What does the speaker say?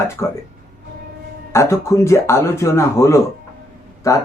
করে। এতক্ষণ যে আলোচনা হলো তাতে।